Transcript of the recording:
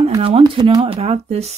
And I want to know about this.